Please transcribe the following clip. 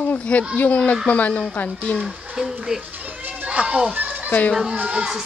Head, yung nagmamanong canteen. Hindi. Ako. Kayo. Si Ma'am.